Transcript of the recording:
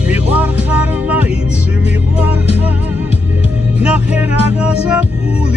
მიყვარხარ მაინც მიყვარხარ, ნახე რა გაზაფხული.